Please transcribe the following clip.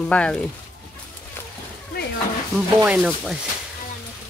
Vaya bien. Bueno, pues.